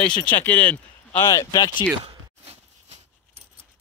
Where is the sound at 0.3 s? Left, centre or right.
Left.